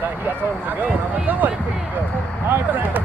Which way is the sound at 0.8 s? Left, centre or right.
Right.